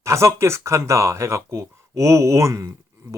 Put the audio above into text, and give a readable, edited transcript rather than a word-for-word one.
다섯 개 스칸다 해갖고 오온.